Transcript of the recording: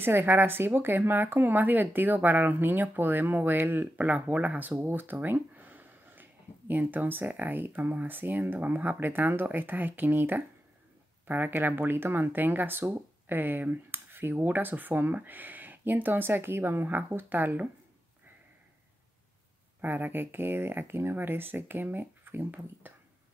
Quise dejar así porque es más como más divertido para los niños poder mover las bolas a su gusto, ¿ven? Y entonces ahí vamos haciendo, vamos apretando estas esquinitas para que el arbolito mantenga su figura, su forma. Y entonces aquí vamos a ajustarlo para que quede. Aquí me parece que me fui un poquito.